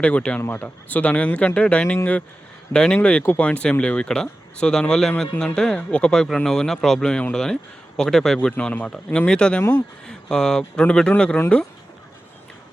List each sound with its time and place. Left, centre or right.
0.0 s speech: centre